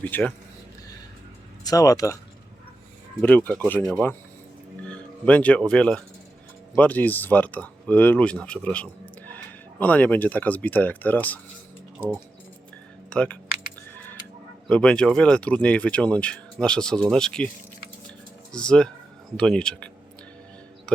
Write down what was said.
Widzicie? Cała ta bryłka korzeniowa będzie o wiele bardziej zwarta, luźna, przepraszam. Ona nie będzie taka zbita jak teraz. O, tak. Będzie o wiele trudniej wyciągnąć nasze sadzoneczki z doniczek.